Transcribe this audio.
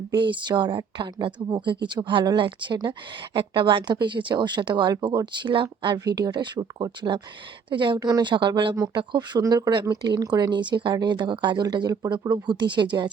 বেশ জ্বর আর ঠান্ডা, তো মুখে কিছু ভালো লাগছে না। একটা বান্ধবী এসেছে, ওর সাথে গল্প করছিলাম আর ভিডিওটা শ্যুট করছিলাম। তো যাই হোক না, সকালবেলা মুখটা খুব সুন্দর করে আমি ক্লিন করে নিয়েছি, কারণ এই দেখো কাজল টাজল পরে পুরো ভূতি সেজে আছে।